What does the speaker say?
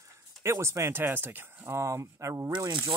It was fantastic. I really enjoyed.